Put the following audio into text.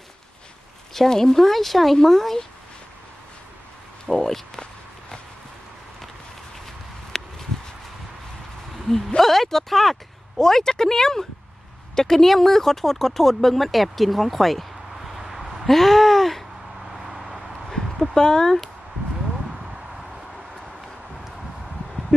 ใช่ไหม ใช่ไหม โอ้ย เอ้ย ตัวทาก โอ้ย จักกะเนียม จักกะเนียมมือ ขอโทษ ขอโทษ เบิ่งมันแอบกินของข่อย ป๊าป๊า